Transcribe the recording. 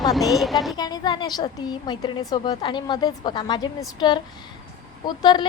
मध्ये एका ठिकाणी जाण्यासाठी मैत्रिणीसोबत आणि मध्येच बघा माझे मिस्टर उतरले.